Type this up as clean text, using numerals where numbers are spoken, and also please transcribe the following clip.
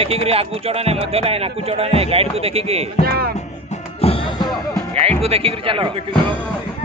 ଦେଖିକିରି ଆଗକୁ ଚଢ଼ ନାଇଁ, ମଧ୍ୟ ଲାଇନ୍ ଆଗକୁ ଚଢ଼ ନାଇଁ, ଗାଇଡକୁ ଦେଖିକି, ଗାଇଡକୁ ଦେଖିକିରି ଚାଲ।